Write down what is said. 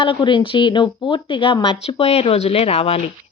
గురించి నువ్వు పూర్తిగా మర్చిపోయే రోజులే రావాలి.